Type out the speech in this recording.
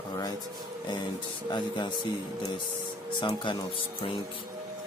Alright, and as you can see, there's some kind of spring.